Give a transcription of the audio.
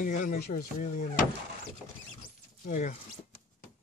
You gotta make sure it's really in there. There you go.